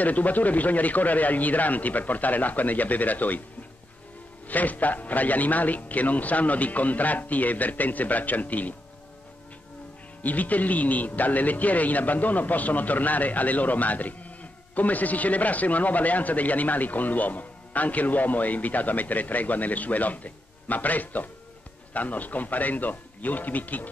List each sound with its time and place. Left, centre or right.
0.0 s speech: left
4.5 s speech: left
10.2 s speech: left